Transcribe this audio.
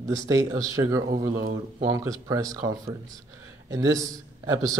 The State of Sugar Overload, Wonka's Press Conference. In this episode,